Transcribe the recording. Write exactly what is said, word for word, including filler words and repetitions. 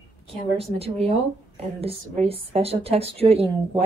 Canvas material and this very special texture in white.